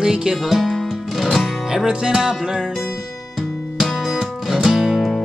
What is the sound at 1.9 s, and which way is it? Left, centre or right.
Music, centre.